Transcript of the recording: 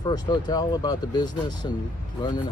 First hotel, about the business and learning.